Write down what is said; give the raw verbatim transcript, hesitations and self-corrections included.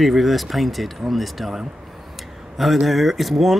Reverse painted on this dial. Uh, there is one.